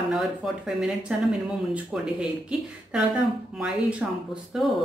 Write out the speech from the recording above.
1 hour 45 minutes అన్న minimum ఉంచుకోండి హెయిర్కి. తర్వాత మైల్డ్ షాంపూస్తో.